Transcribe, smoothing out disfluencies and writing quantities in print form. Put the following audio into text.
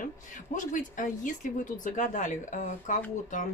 Может быть, если вы тут загадали кого-то.